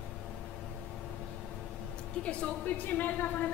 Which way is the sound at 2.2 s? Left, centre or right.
Left.